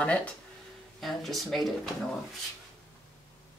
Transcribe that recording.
it and just made it, you know,